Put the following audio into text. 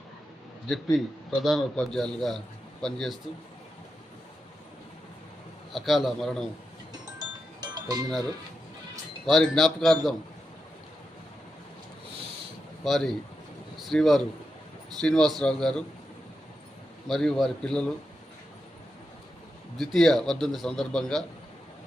ZP ప్రధాన ఉపాధ్యాయులుగా పనిచేస్తూ అకాల మరణం పొందినారు. వారి జ్ఞాపకార్థం వారి శ్రీవారు శ్రీనివాసరావు గారు మరియు వారి పిల్లలు ద్వితీయ వర్ధంతి సందర్భంగా.